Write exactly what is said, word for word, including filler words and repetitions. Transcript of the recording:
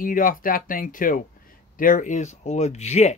Eat off that thing too. There is legit.